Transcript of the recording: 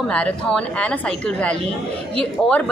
Marathon and a cycle rally ये और।